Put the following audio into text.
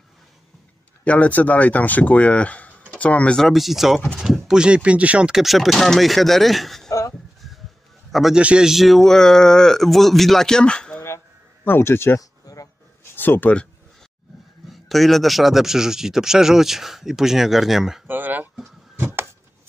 Ja lecę dalej, tam szykuję, co mamy zrobić i co. Później 50 przepychamy i headery. A będziesz jeździł widlakiem? Dobra. Nauczę cię. Dobra. Super. To ile dasz radę przerzucić, to przerzuć i później ogarniemy. Dobra.